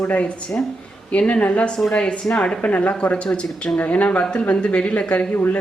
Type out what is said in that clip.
சூடாயிருச்சு. எண்ணெய் நல்லா சூடாயிருச்சுன்னா அடுப்பை நல்லா குறைச்சி வச்சுக்கிட்டுருங்க. ஏன்னா வத்தல் வந்து வெளியில் கருகி உள்ளே